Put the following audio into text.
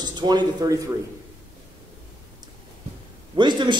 20 to 33. Wisdom.